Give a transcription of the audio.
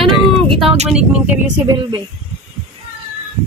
Anong gitawag man Minteryo si Belbe?